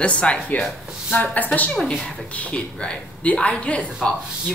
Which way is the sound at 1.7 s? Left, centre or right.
Centre.